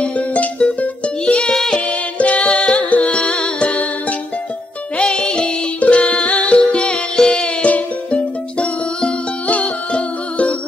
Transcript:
ယေနာ ဗိမာန်နဲ့လေထူ။